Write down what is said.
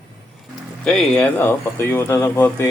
Okay, yan o, patuyo na ng konti.